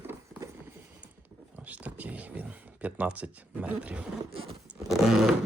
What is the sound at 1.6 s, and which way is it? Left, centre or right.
Speech, right.